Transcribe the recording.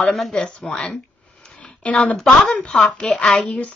Bottom of this one. And on the bottom pocket, I used